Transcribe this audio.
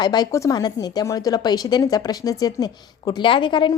बायकोच मानत नाही, त्यामुळे तुला पैसे देण्याचा प्रश्नच येत नाही. कुठल्या अधिकाऱ्याने?